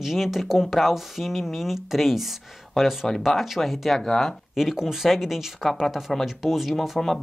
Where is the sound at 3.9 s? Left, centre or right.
Centre.